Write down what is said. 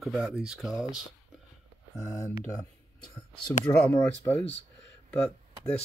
About these cars and some drama, I suppose, but they're